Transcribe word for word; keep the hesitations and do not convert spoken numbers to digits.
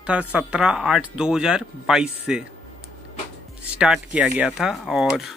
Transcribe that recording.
था सत्रह आठ दो हज़ार बाईस से स्टार्ट किया गया था और।